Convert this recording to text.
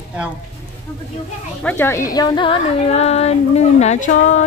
Muab cov yau ntag nws hnav tsho.